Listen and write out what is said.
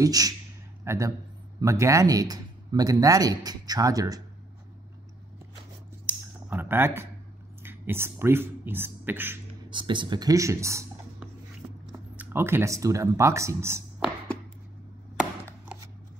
And the magnetic charger. On the back, its brief inspection specifications. Okay, let's do the unboxings.